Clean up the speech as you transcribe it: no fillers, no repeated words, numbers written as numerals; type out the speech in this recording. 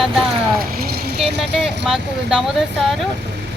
ఇంకేంటంటే మాకు దామోదర్ సారు.